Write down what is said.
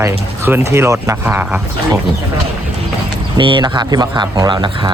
ขึ้นที่รถนะคะ นี่นะคะพี่มะขามของเรานะคะ